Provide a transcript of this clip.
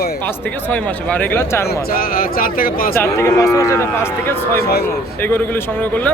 5 থেকে 6 মাস, আর এগুলো 4 মাস। 4 থেকে 5। 4 থেকে 5 মাস, এটা 5 থেকে 6 মাস। এই গরুগুলি সংগ্রহ করলে।